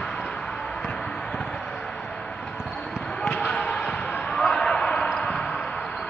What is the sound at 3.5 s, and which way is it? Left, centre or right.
Basketball bounce, left.